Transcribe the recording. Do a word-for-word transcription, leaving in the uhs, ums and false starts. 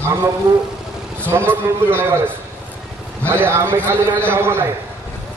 ଆମକୁ ସମସ୍ତଙ୍କୁ ଜଣାଇବାର ଅଛି। ଖାଲି ଆମେ ଖାଲି ଜାଣିଲେ ହବ ନାହିଁ।